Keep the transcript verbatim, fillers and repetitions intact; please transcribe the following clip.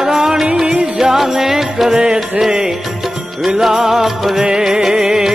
રાણી જાને કરે છે વિલાપ રે.